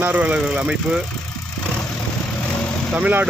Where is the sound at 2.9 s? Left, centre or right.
Right.